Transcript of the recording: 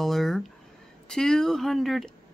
200.